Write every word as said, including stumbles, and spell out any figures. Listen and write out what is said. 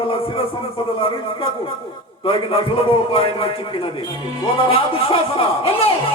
శిర సంపదల అరిష్టకు తగిన సులభోపాయమే చిక్కినది. సోదరా దుశ్శాసన.